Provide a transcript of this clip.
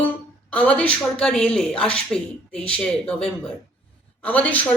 আমাদের সরকার এলে, আসবেই 23শে নভেম্বর, আমাদের সরকার।